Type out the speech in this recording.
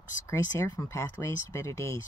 Grace here from Pathways to Better Days.